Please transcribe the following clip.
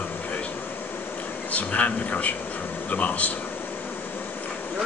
Occasionally. Some hand percussion from the master.